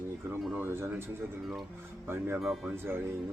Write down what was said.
그러므로 여자는 천사들로 말미암아 권세 아래에 있는.